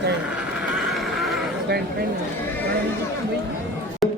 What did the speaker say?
ત્રણ.